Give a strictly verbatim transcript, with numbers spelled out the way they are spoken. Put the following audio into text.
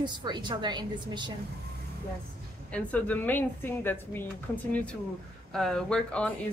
For each other in this mission. Yes. And so the main thing that we continue to uh, work on is.